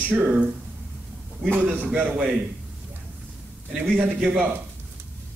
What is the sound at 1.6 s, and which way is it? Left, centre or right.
Speech, right.